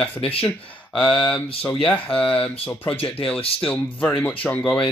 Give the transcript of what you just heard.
Definition. So Project Daily is still very much ongoing.